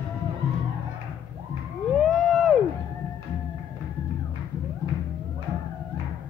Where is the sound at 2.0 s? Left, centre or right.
Centre.